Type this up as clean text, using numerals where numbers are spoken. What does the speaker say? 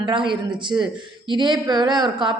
நன்றாக இருந்துச்சு. இதே போல் ஒரு.